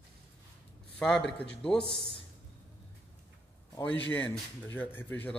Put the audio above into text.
Fábrica de doce. Olha a higiene da refrigeração.